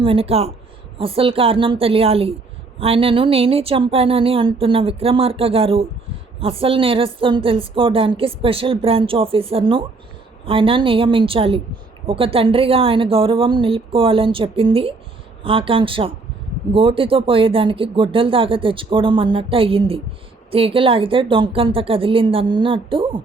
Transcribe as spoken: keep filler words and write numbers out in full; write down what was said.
వెనుక అసలు కారణం తెలియాలి. ఆయనను నేనే చంపానని అంటున్న విక్రమార్కగారు అసలు నేరస్తుని తెలుసుకోవడానికి స్పెషల్ బ్రాంచ్ ఆఫీసర్ను ఆయన నియమించాలి. ఒక తండ్రిగా ఆయన గౌరవం నిలుపుకోవాలని చెప్పింది ఆకాంక్ష. గోటితో పోయేదానికి గొడ్డలి దాకా తెచ్చుకోవడం అన్నట్టు అయ్యింది. తీగలాగితే డొంకంతా కదిలిందన్నట్టు.